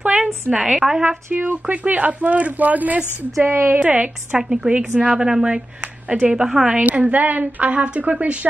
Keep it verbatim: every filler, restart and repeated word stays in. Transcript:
Plans tonight. I have to quickly upload Vlogmas day six, technically, because now that I'm like a day behind, and then I have to quickly